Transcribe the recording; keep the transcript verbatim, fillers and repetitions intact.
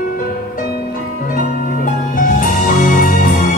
(no speech)